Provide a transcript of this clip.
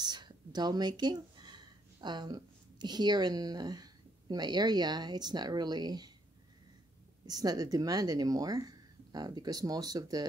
Doll making. Here in my area, it's not a demand anymore because most of the